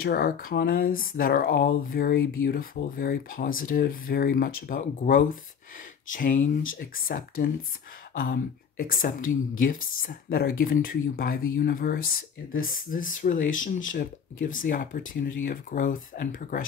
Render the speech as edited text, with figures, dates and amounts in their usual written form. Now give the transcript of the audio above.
Arcanas that are all very beautiful, very positive, very much about growth, change, acceptance, accepting gifts that are given to you by the universe. This relationship gives the opportunity of growth and progression.